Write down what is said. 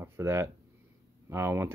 For that. One